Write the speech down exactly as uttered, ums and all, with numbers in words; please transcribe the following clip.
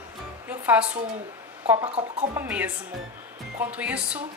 Eu faço copa, copa, copa mesmo. Enquanto isso,